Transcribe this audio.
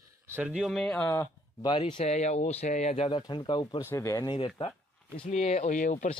सर्दियों में बारिश है या ओस है या ज़्यादा ठंड का ऊपर से भय नहीं रहता, इसलिए ये ऊपर से।